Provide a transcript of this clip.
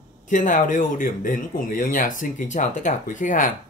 Thiên Audio, điểm đến của người yêu nhạc, xin kính chào tất cả quý khách hàng.